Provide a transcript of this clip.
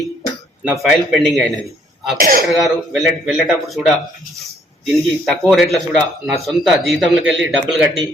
నా file pending అయినది. ఆ కలెక్టర్ గారు వెళ్ళేటప్పుడు కూడా దీనికి తక్కువ రేట్ల కూడా నా సొంత జీతంలోకి వెళ్ళి డబ్బులు కట్టి.